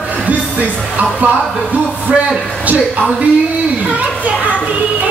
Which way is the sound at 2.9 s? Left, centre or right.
Right.